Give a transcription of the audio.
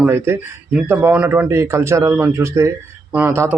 అయితే ఇంత బాగున్నటువంటి కల్చరల్ మనం చూస్తే మన తాత.